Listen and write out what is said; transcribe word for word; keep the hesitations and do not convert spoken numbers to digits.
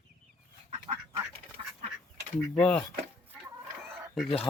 বাহ, এই যে।